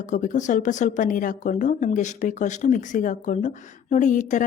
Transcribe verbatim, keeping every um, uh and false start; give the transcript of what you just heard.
ಹಾಕ್ಕೋಬೇಕು. ಸ್ವಲ್ಪ ಸ್ವಲ್ಪ ನೀರು ಹಾಕ್ಕೊಂಡು ನಮ್ಗೆ ಎಷ್ಟು ಬೇಕೋ ಅಷ್ಟು ಮಿಕ್ಸಿಗೆ ಹಾಕ್ಕೊಂಡು ನೋಡಿ ಈ ಥರ.